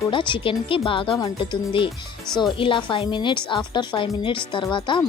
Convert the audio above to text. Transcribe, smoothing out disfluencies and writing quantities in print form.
కూడా చికెన్కి బాగా వంటుతుంది. సో ఇలా 5 minutes, after 5 minutes తర్వాత.